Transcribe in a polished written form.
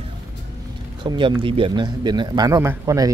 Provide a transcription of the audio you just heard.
Không nhầm thì biển bán rồi mà. Con này.